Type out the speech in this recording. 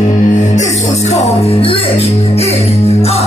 This one's called Lick It Up.